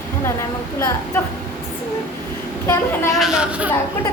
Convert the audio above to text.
खेळला नाही मग तुला खेळला नाही म्हणल्यावर तुला कुठं?